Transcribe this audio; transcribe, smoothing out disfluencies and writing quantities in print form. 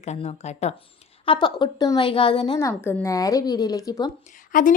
നോക്കാം കേട്ടോ. അപ്പോൾ ഒട്ടും വൈകാതെ തന്നെ നമുക്ക് നേരെ വീഡിയോയിലേക്ക് പോകാം. അതിന്.